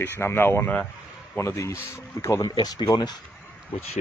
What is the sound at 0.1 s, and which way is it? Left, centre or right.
Speech, left.